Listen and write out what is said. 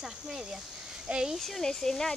Medias e hice un escenario.